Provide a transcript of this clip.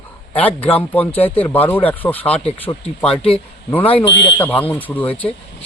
এক গ্রাম পঞ্চায়েতের 12-র 160-61 পার্টে নোনাই নদীর একটা ভাঙন শুরু হয়েছে।